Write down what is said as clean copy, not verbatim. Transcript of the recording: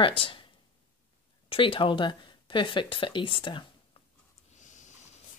Treat holder, perfect for Easter.